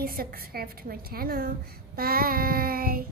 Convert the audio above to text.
Subscribe to my channel. Bye.